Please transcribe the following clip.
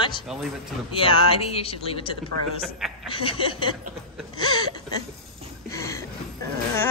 I'll leave it to the professionals. Yeah, I think you should leave it to the pros.